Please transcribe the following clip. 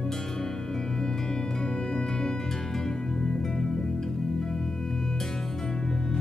(no speech)